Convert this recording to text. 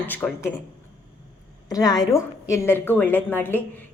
ಹಂಚ್ಕೊಳ್ತೀನಿ. ರಾಯರು ಎಲ್ಲರಿಗೂ ಒಳ್ಳೇದು ಮಾಡಲಿ.